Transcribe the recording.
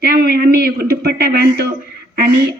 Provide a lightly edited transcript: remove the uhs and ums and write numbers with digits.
त्यामुळे आम्ही दुपट्टा बांधतो आणि.